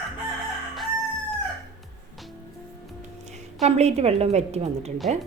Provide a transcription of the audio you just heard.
Complete വെള്ളം വറ്റി വന്നിട്ടുണ്ട്.